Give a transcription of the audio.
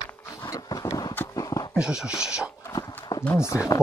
よいしょよいしょよいしょ。なんせ、